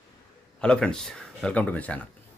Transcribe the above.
Hello friends, welcome to my channel.